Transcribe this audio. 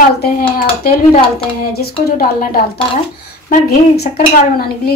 डालते हैं और तेल भी डालते हैं, जिसको जो डालना डालता है। मैं घी शक्कर पारे बनाने के लिए।